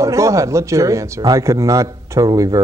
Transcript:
Go ahead, let Jerry answer. I could not totally verify.